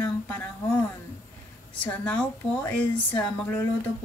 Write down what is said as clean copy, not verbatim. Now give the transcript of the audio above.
Ng panahon. So now po is magluluto po.